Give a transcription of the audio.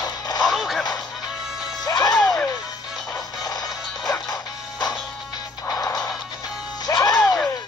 波動拳。